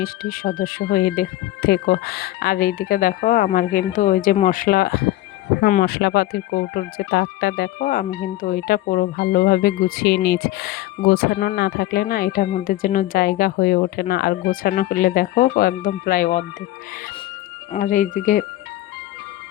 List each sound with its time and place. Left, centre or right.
0.0 s speech: left
17.7 s speech: left